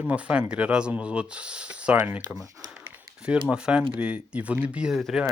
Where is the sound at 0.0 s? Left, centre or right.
Centre.